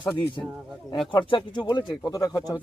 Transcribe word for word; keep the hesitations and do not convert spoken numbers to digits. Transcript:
আশা দিয়েছেন। আহ, খরচা কিছু বলেছে, কতটা খরচা হতে?